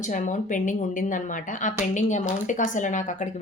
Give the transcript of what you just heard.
కొంచెం amount pending ఉండిందనమాట. ఆ pending అమౌంట్కి అసలు నాకు అక్కడికి.